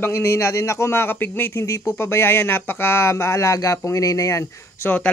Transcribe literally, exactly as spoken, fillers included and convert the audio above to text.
Inahin natin. Nako mga kapigmate, hindi po pabayaan, napaka maalaga pong inahin na yan. So